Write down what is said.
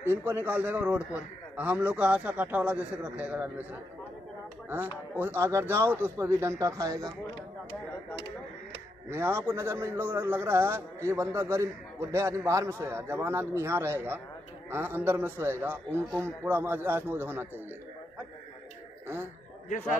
इनको निकाल देगा रोड पर, हम लोग का आशा कट्ठा वाला जैसे रखेगा मिश्रा। हाँ, और अगर जाओ तो उस पर भी डंडा खाएगा। नहीं, आपको नज़र में इन लोग लग रहा है कि ये बंदा गरीब बुढ़े आदमी बाहर में सोया, जवान आदमी यहाँ रहेगा, हाँ, अंदर में सोएगा, उनको पूरा ऐश मौज होना चाहिए। हाँ?